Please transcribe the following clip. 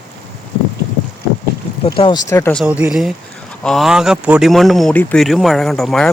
ഇപ്പോഴത്തെ അവസ്ഥ കേട്ടോ, സൗദിയിൽ ആകെ പൊടിമണ്ണ് മൂടി പെരും മഴ കണ്ടോ. മഴ.